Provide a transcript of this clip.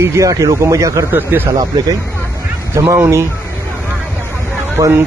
जे आठे लोक मजा करतस ते साला आपले काही जमावणी पण.